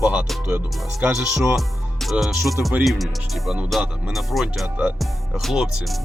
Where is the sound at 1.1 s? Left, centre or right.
Centre.